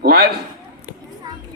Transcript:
Live.